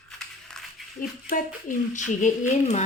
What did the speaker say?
20 ಇಂಚಿಗೆ ಏನು.